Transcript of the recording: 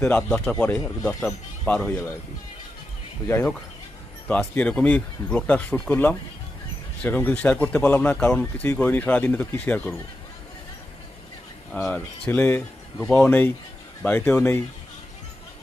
রাত 10টার পরে আর কি, 10টা পার হয়ে যাবে আর কি। তো যাই হোক, তো আজকে এরকমই ব্লগটা শ্যুট করলাম, সেরকম কিছু শেয়ার করতে পারলাম না, কারণ কিছুই করিনি সারাদিনে, তো কী শেয়ার করব। আর ছেলে গোপাও নেই, বাড়িতেও নেই।